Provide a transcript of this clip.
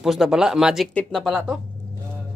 Tapos na pala, magic tip na pala to.